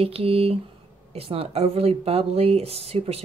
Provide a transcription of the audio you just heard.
Sticky. It's not overly bubbly. It's super, super.